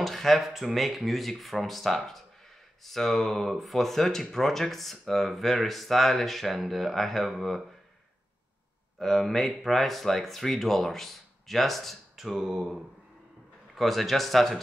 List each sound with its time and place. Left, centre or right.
0.0 s speech: centre
8.9 s speech: centre
13.7 s speech: centre